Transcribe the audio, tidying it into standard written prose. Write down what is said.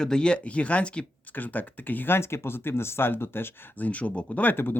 Дає гігантський, скажімо так, таке гігантське позитивне сальдо теж з іншого боку. Давайте будемо.